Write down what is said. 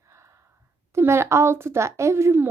Deməli, 6-da every.